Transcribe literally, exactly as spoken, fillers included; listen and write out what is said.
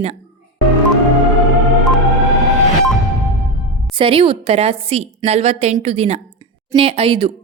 ಸರಿ ಉತ್ತರ ಸಿ ನಲವತ್ತೆಂಟು ದಿನ. ಪ್ರಶ್ನೆ ಐದು.